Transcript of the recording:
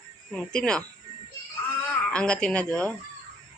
ಹ್ಞೂ, ತಿನ್ನು. ಹಂಗ ತಿನ್ನೋದು.